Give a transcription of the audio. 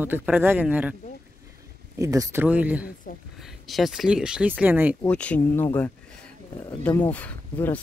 Вот их продали, наверное, и достроили. Сейчас шли с Леной, очень много домов выросло.